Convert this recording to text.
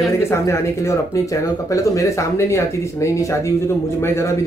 के सामने आने के लिए और अपने चैनल का, पहले तो मेरे सामने नहीं आती थी, नई नई शादी हुई थी तो मुझे, मैं जरा भी।